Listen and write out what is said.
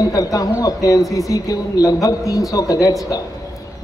करता हूं अपने एनसीसी के उन लगभग 300 कैडेट्स का।